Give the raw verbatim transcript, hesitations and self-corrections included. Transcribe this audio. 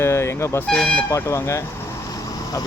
எங்கே பஸ்ஸு நிப்பாட்டுவாங்க.